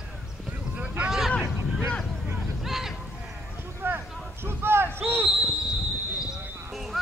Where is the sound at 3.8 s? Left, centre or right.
Right.